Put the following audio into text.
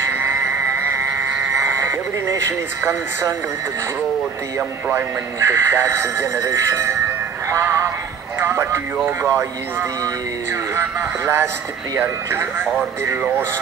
Every nation is concerned with growth, employment, tax generation. But yoga is the last priority or the last.